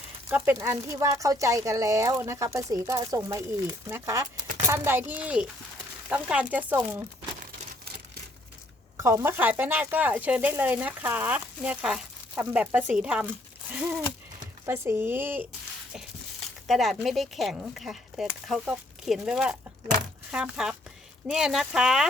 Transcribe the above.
ก็เป็นอันที่ว่าเข้าใจกันแล้วนะคะป้าศรีก็ส่งมาอีกนะคะ ท่านใดที่ ต้องการจะส่ง ของมาขายป้านาฏก็เชิญได้เลยนะคะ เนี่ยค่ะทำแบบป้าศรีทำ ป้าศรี กระดาษไม่ได้แข็งค่ะ แต่เขาก็เขียนไว้ว่าเราห้ามพับ เนี่ยนะคะ